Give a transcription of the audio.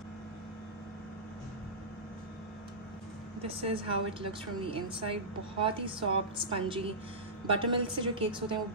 This is how it looks from the inside. बहुत ही soft, spongy, buttermilk से जो cakes होते हैं वो।